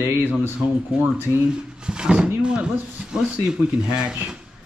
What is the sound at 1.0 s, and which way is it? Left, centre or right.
Speech, right.